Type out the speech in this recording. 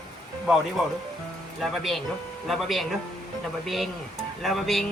เบาดิเบาดู ลาบะเบงดูลาบะเบงดูลาบะเบงลาบะเบง.